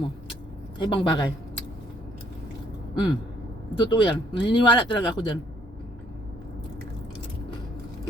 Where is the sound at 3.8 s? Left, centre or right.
Centre.